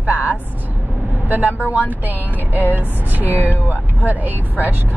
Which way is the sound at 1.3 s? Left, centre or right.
Right.